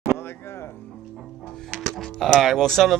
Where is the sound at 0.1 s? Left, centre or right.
Left.